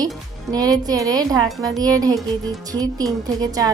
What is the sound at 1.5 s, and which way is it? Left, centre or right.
Speech, centre.